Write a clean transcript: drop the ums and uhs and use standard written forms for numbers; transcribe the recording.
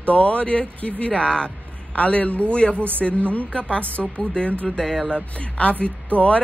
Vitória que virá. Aleluia, você nunca passou por dentro dela. A vitória.